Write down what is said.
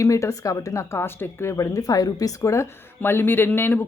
Metres కాబట్టి నాకు cost ఎక్కువే పడింది. 5 రూపీస్ కూడా. మళ్ళీ మీరు ఎన్నైనా బుక్.